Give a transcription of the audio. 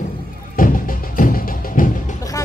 We gaan